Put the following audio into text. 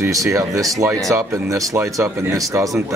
Do you see how this lights up and this lights up and this doesn't?